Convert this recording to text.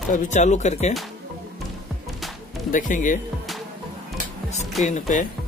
तो अभी चालू करके देखेंगे स्क्रीन पे।